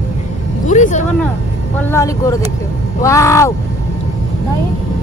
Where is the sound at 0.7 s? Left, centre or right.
Centre.